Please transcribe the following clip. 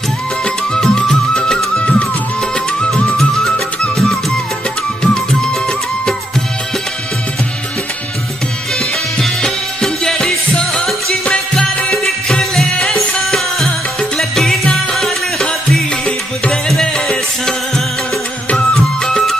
जेड़ी सोच मैं कर दिखले सां, लगी नाल हबीब दे वेसां।